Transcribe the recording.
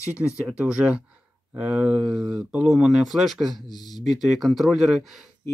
Действительности это уже поломанная флешка, сбитые контроллеры.